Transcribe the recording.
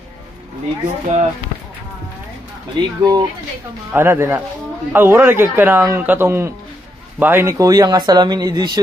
Maligo ka. Maligo. Ana din na. Ah, wala lagi ka ng katong bahay ni Kuya nga salamin edition.